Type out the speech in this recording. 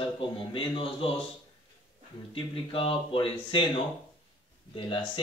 Como menos 2 multiplicado por el seno de la z.